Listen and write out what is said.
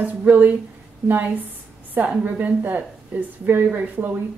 It's really nice satin ribbon that is very, very flowy.